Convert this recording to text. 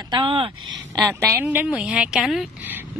To, 8 đến 12 cánh.